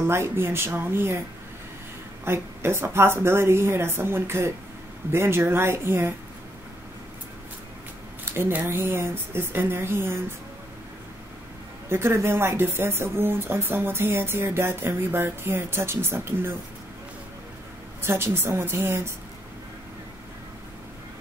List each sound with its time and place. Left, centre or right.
0.0 s speech: right
2.2 s speech: right
8.3 s speech: right
11.9 s speech: right
18.0 s speech: right